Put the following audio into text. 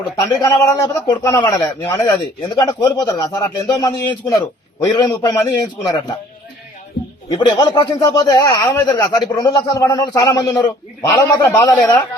తండ్రి కనబడాలి లేకపోతే కొడుకు కనబడాలి. మేము అనేది అది. ఎందుకంటే కోల్పోతారు కదా సార్. అట్లా ఎంతో మంది చేయించుకున్నారు, 20-30 మంది చేయించుకున్నారు అట్లా. ఇప్పుడు ఎవరు ప్రశ్నించకపోతే ఆగమవుతారు కదా సార్. ఇప్పుడు 2 లక్షలు పడిన వాళ్ళు చాలా మంది ఉన్నారు, వాళ్ళకి మాత్రం బాధ లేదా?